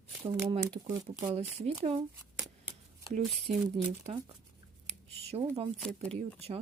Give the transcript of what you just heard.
З того моменту, коли попалось відео, плюс 7 днів, так? Що вам цей період часу?